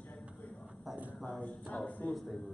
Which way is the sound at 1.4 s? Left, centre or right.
Left.